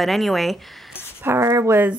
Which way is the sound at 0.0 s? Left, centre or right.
Centre.